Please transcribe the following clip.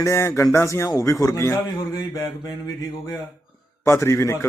جیہڑیاں گنڈھاں سیاں، اوہ وی کھر گئیاں۔ گنڈھاں وی کھر گئی، بیک پین وی ٹھیک ہو گیا۔ پتھری وی نکل۔